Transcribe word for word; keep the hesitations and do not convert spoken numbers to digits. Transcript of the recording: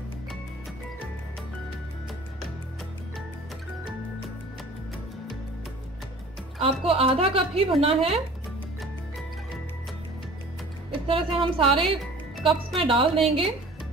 आपको आधा कप ही भरना है। इस तरह से हम सारे कप्स में डाल देंगे।